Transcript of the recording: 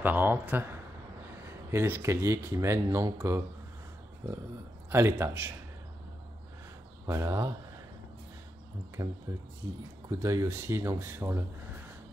Apparente et l'escalier qui mène donc à l'étage. Voilà. Donc un petit coup d'œil aussi donc sur le